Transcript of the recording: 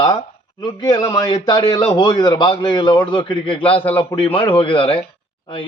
ನುಗ್ಗಿ ಎಲ್ಲ ಎತ್ತಾಡಿ ಎಲ್ಲ ಹೋಗಿದ್ದಾರೆ. ಬಾಗಿಲಿಗೆಲ್ಲ ಹೊಡೆದು ಕಿಟಕಿ ಗ್ಲಾಸ್ ಎಲ್ಲ ಪುಡಿ ಮಾಡಿ ಹೋಗಿದ್ದಾರೆ.